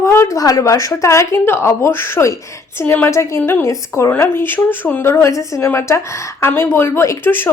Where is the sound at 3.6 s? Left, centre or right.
Left.